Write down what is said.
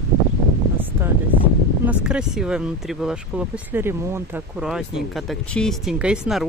Остались. У нас красивая внутри была школа после ремонта, аккуратненько, так чистенько и снаружи.